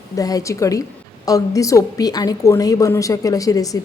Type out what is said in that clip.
दह्याची कढी. अगदी सोपी आणि कोणीही बनवू शकेल अशी रेसिपी.